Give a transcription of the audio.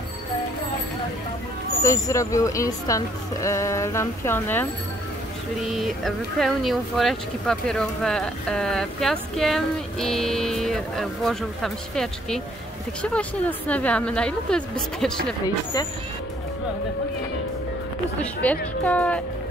Ktoś zrobił instant lampiony, czyli wypełnił woreczki papierowe piaskiem i włożył tam świeczki. I tak się właśnie zastanawiamy, na ile to jest bezpieczne wyjście. Po prostu świeczka.